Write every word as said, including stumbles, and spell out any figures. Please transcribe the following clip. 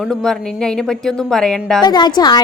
അതുകൊണ്ട് പറഞ്ഞു ഇനി അതിനെ പറ്റിയൊന്നും പറയണ്ട. അതാ ചായ.